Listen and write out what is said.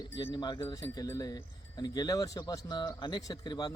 यांनी मार्गदर्शन केलेलं आहे आणि गेल्या वर्षापासून अनेक शेतकरी बांधव.